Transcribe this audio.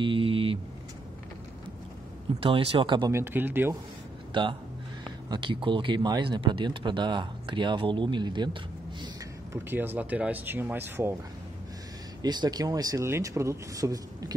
Então esse é o acabamento que ele deu, tá? Aqui coloquei mais, né, para dentro, para criar volume ali dentro, porque as laterais tinham mais folga. Esse daqui é um excelente produto que